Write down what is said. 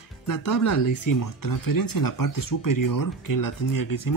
La tabla le hicimos transferencia en la parte superior, que es la técnica que hicimos.